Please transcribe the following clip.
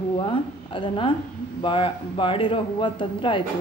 ಹೂವು ಅದನ್ನು ಬಾಡಿರೋ ಹೂವು ತಂದರೆ ಆಯಿತು.